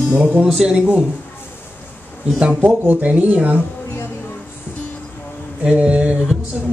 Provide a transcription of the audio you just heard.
No lo conocía ninguno. Y tampoco tenía, yo no sé cómo.